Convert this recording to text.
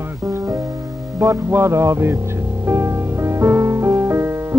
But what of it?